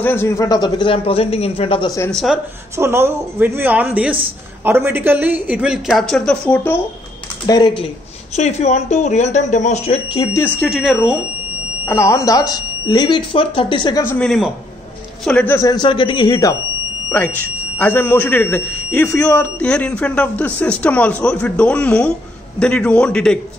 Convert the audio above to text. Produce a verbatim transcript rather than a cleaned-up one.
In front of the, because I am presenting in front of the sensor. So now when we on this, automatically it will capture the photo directly. So if you want to real-time demonstrate, keep this kit in a room and on that leave it for thirty seconds minimum. So let the sensor getting heat up, right? As my motion detected. If you are there in front of the system also, if you don't move, then it won't detect.